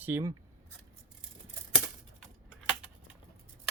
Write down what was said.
7.